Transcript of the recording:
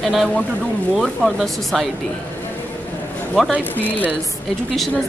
And I want to do more for the society. What I feel is education is